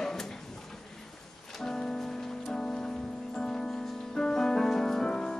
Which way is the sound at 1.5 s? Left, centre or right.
Centre.